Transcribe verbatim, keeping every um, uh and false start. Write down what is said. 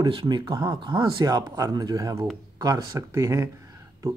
इसमें कहाँ कहाँ से आप अर्न जो है वो कर सकते हैं। तो।